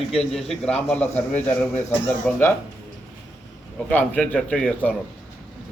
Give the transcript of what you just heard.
రాజకీయం చేసి గ్రామాల్లో సర్వే జరిగే సందర్భంగా ఒక అంశం చర్చ చేస్తాను.